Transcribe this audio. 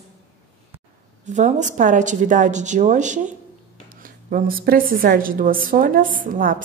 Vamos para a atividade de hoje? Vamos precisar de duas folhas, lápis.